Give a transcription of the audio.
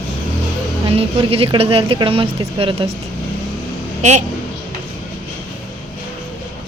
आणि पोरगी जिकडं जाईल तिकडं मस्तीच करत असते. ए.